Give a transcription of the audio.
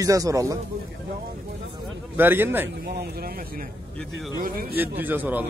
700'den soralım. Bergindan? 700'e soralım.